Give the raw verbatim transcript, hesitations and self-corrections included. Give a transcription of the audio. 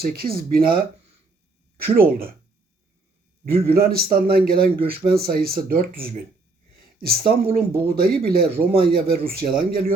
Sekiz bina kül oldu. Yunanistan'dan gelen göçmen sayısı dört yüz bin. İstanbul'un buğdayı bile Romanya ve Rusya'dan geliyor.